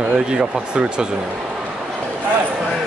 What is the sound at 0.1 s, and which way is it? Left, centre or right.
Speech, centre.